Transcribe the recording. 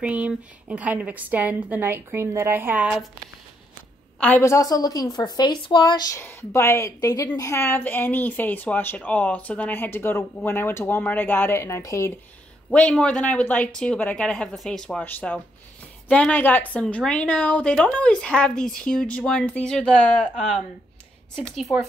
Cream and kind of extend the night cream that I have. I was also looking for face wash, but they didn't have any face wash at all. So then I had to go to, when I went to Walmart, I got it, and I paid way more than I would like to, but I got to have the face wash. So then I got some Drano. They don't always have these huge ones. These are the 64